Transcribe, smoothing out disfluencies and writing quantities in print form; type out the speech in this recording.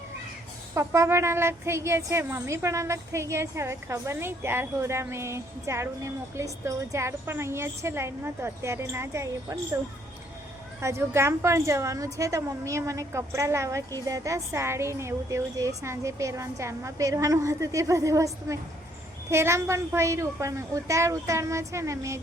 પપ્પા પણ અલગ થઈ ગયા છે, મમ્મી પણ અલગ થઈ ગયા છે. હવે ખબર નહીં ત્યાર હોરા મેં ઝાડુને મોકલીશ તો ઝાડ પણ અહીંયા જ છે લાઈનમાં, તો અત્યારે ના જઈએ, પણ તો હજુ ગામ પણ જવાનું છે. તો મમ્મીએ મને કપડાં લાવવા કીધા હતા, સાડી ને એવું તેવું જે સાંજે પહેરવાનું, ચાનમાં પહેરવાનું હતું, તે બધી વસ્તુ મેં થેલામાં પણ ભર્યું, પણ ઉતાળ ઉતાળમાં છે ને મેં.